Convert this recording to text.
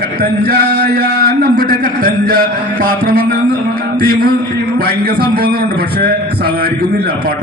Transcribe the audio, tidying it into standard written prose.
കട്ടഞ്ചായ നമ്മുടെ കട്ടഞ്ച പാത്രമംഗലം ടീം ഭയങ്കര സംഭവങ്ങളുണ്ട്, പക്ഷെ സഹകരിക്കുന്നില്ല. പാട്ട്.